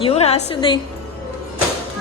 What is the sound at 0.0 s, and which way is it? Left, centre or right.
Speech, left.